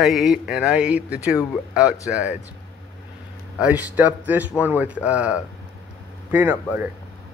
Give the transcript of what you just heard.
I eat the two outsides. I stuffed this one with peanut butter.